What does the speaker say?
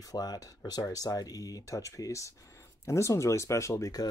Flat, or sorry, side E touch piece. And this one's really special because